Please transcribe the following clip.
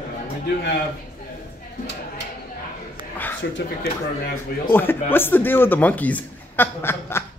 We do have certificate programs. We also have What's the deal with the monkeys?